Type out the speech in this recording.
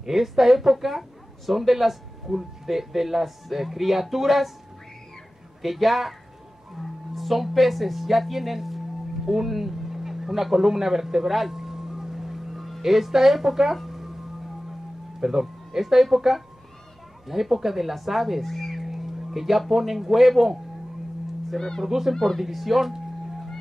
Esta época son de las criaturas que ya son peces, ya tienen una columna vertebral. Esta época, perdón, esta época, la época de las aves, que ya ponen huevo, se reproducen por división.